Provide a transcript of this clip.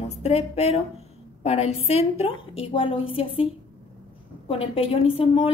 Mostré, pero para el centro igual lo hice así. Con el pellón hice un molde.